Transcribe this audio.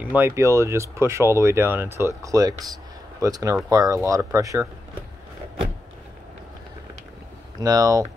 You might be able to just push all the way down until it clicks, but it's going to require a lot of pressure. Now,